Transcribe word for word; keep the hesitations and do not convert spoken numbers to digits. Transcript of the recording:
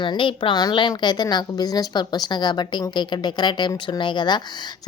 అండి. ఇప్పుడు ఆన్లైన్కి అయితే నాకు బిజినెస్ పర్పస్న కాబట్టి ఇంకా ఇక్కడ డెకర్ ఐటమ్స్ ఉన్నాయి కదా.